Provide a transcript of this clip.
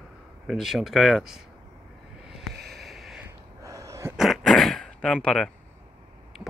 50 jest. Tam parę.